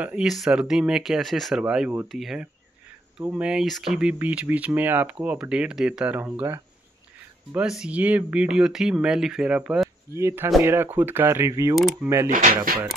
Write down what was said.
इस सर्दी में कैसे सर्वाइव होती है। तो मैं इसकी भी बीच बीच में आपको अपडेट देता रहूँगा। बस ये वीडियो थी मेलीफेरा पर, ये था मेरा खुद का रिव्यू मेलीफेरा पर।